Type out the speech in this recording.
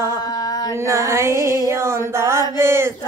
नेईं होंदा।